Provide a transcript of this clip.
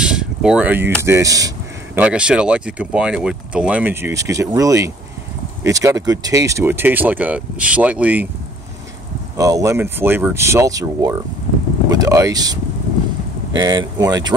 Or I use this. And like I said, I like to combine it with the lemon juice because it's got a good taste to it. It tastes like a slightly lemon flavored seltzer water with the ice. And when I drink